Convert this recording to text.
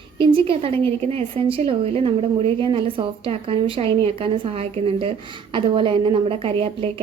ഇഞ്ചിക്കകത്ത് അടങ്ങിയിരിക്കുന്ന essential oil നമ്മുടെ മുടിയൊക്കെ നല്ല സോഫ്റ്റ് ആക്കാനും ഷൈനി ആക്കാനും സഹായിക്കുന്നുണ്ട്. അതുപോലെ തന്നെ നമ്മുടെ കരിയാപ്പിലേക്ക്.